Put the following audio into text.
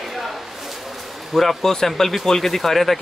पूरा आपको सैंपल भी खोल के दिखा रहे हैं ताकि।